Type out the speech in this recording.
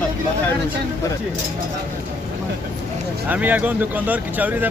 بخیر باشید. همی یگان دکاندار که چوری.